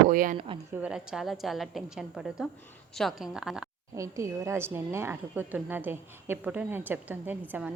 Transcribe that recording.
పోయాను అని యువరాజ్ చాలా చాలా టెన్షన్ పడుతూ షాకింగ్గా. ఏంటి యువరాజ్, నిన్నే అడుగుతున్నదే, ఇప్పుడు నేను చెప్తుంది నిజమని.